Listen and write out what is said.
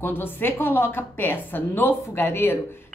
Quando você coloca peça no fogareiro,